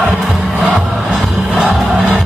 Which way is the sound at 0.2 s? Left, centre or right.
Centre.